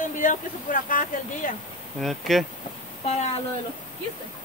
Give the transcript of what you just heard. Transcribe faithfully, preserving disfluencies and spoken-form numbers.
Un video que hizo por acá aquel día. ¿Qué? Para lo de los quistes.